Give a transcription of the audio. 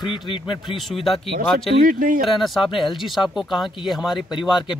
Free treatment, free सुविधा की बात चली। रैना साहब ने एलजी साहब को कहा कि ये हमारे परिवार के।